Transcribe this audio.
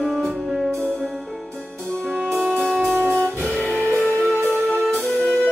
(no speech)